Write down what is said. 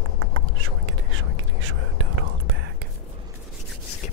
Shwiggity, shwiggity, shwoo, don't hold back. Skip.